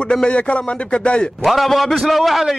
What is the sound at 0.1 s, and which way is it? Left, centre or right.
A man's voice, left.